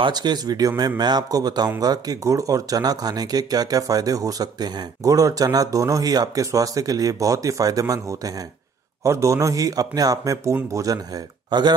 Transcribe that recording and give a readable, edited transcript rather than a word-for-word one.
आज के इस वीडियो में मैं आपको बताऊंगा कि गुड़ और चना खाने के क्या क्या फायदे हो सकते हैं। गुड़ और चना दोनों ही आपके स्वास्थ्य के लिए बहुत ही फायदेमंद होते हैं और दोनों ही अपने आप में पूर्ण भोजन है। अगर